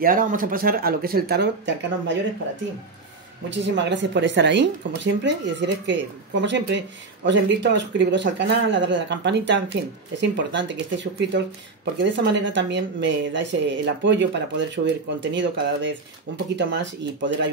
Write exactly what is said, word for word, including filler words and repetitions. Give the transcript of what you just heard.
Y ahora vamos a pasar a lo que es el tarot de arcanos mayores para ti. Muchísimas gracias por estar ahí, como siempre, y deciros que, como siempre, os invito a suscribiros al canal, a darle a la campanita, en fin, es importante que estéis suscritos, porque de esta manera también me dais el apoyo para poder subir contenido cada vez un poquito más y poder ayudar.